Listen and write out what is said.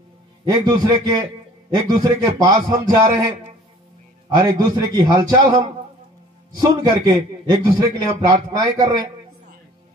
एक दूसरे के पास हम जा रहे हैं और एक दूसरे की हालचाल हम सुन करके एक दूसरे के लिए हम प्रार्थनाएं कर रहे हैं।